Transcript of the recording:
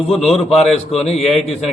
నువ్వు నోరు పారేసుకొని ఏఐటీసీని.